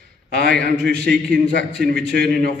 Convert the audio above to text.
I, Andrew Seekings, Acting Returning Officer.